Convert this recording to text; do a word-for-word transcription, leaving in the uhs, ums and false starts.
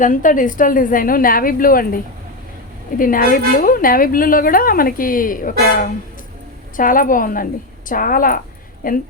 ఇదంతా digital design, navy blue అండి. ఇది navy blue. Navy బ్లూలో కూడా మనకి ఒక చాలా బాగుందండి. చాలా ఎంత.